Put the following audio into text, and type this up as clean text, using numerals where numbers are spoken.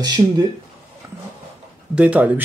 Şimdi detaylı bir